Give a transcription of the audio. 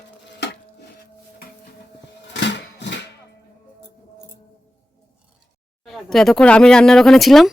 তো এতক্ষণ আমি রান্নার ওখানে ছিলাম।